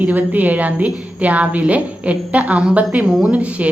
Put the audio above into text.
27-ാം തീയതി രാവിലെ 8:53-ന്.